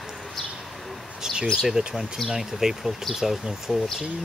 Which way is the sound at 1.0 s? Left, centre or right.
Centre.